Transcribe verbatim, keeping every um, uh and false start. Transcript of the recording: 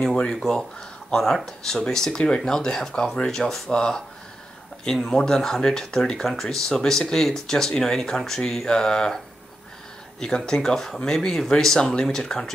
Anywhere you go on earth. So basically right now they have coverage of uh, in more than hundred thirty countries. So basically it's just, you know, any country uh, you can think of, maybe very some limited countries.